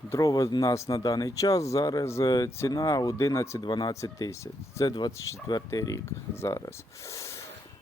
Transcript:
Дрова у нас на даний час зараз ціна 11-12 тисяч. Це 24 рік зараз.